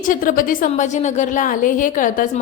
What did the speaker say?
छत्रपती संभाजीनगरला आले हे कळताच.